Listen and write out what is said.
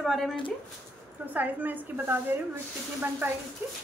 बारे में भी। तो साइज़ मैं इसकी बता दे रही हूँ, विड्थ कितनी बन पाएगी इसकी।